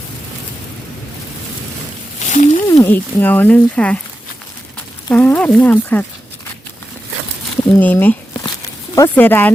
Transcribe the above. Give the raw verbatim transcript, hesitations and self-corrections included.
อืมอีกเงาหนึ่งค่ะ ปาดงามคัก นี่ไหม โอ้เสียดาย